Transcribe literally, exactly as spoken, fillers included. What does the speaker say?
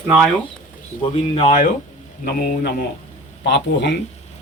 কৃষ্ণায় গোবিন্দায় নমো নমঃ। পাপোহং।